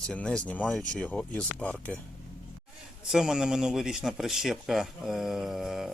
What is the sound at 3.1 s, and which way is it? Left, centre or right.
Speech, centre.